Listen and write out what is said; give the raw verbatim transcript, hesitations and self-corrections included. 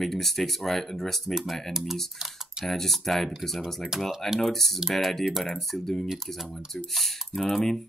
Make mistakes or I underestimate my enemies and I just die because I was like, well, I know this is a bad idea, but I'm still doing it because I want to. You know what I mean?